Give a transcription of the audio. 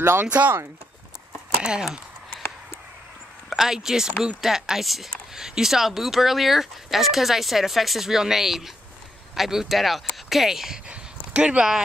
Long time. I don't know. I just booped that. You saw a boop earlier? That's because I said affects his real name. I booped that out. Okay. Goodbye.